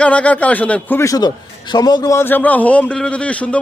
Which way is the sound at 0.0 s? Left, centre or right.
Left.